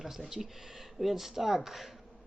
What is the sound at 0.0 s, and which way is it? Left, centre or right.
Speech, centre.